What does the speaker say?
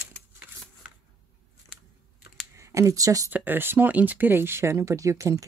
And it's just a small inspiration what you can